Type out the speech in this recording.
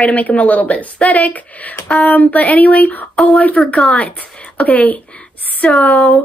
To make them a little bit aesthetic. But anyway, oh, I forgot. Okay, so